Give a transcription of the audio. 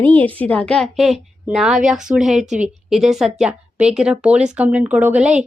ಏರ್ಸಿದಾಗ, ಹೇ ನಾವ್ಯಾಕೆ ಸುಳ್ಳು ಹೇಳ್ತೀವಿ, ಇದೇ ಸತ್ಯ, ಬೇಕಿರೋ ಪೊಲೀಸ್ ಕಂಪ್ಲೇಂಟ್ ಕೊಡೋಗಲೇ.